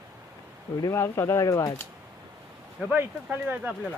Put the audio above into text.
उडी मार स्वतः लागेल बाहेर. हे बघ, इथंच खाली जायचं आपल्याला.